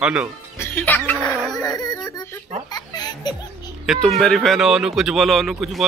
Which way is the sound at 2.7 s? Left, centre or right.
Centre.